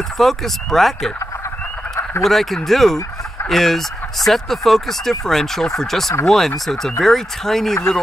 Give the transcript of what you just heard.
Focus bracket, what I can do is set the focus differential for just one, so it's a very tiny little